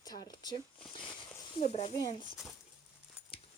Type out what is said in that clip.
Tarczy. Dobra, więc.